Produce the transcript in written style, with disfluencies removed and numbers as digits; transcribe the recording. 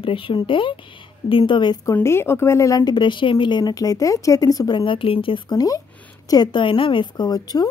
Brush ఉంటే దీంతో వేసుకోండి. ఒకవేళ ఇలాంటి బ్రష్ ఏమీ లేనట్లయితే చేతిని శుభ్రంగా క్లీన్ చేసుకొని చేత్తో అయినా వేసుకోవచ్చు.